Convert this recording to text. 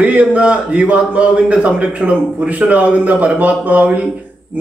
സ്ത്രീ എന്ന ജീവാത്മാവിന്റെ സംരക്ഷണം പുരുഷനാകുന്ന പരമാത്മാവിൽ.